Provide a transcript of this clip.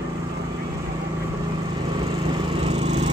(no speech)